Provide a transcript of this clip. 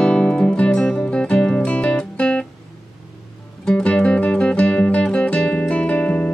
(no speech)